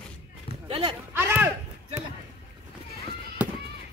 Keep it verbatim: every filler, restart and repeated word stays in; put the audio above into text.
चल. अरे. चल.